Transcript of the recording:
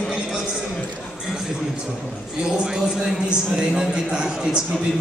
Bin ich trotzdem glücklich mitzufahren. Wie oft hast du in diesen Rennen gedacht, jetzt gebe ich